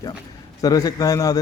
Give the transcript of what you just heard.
സർവശക്തനായ നാഥൻ.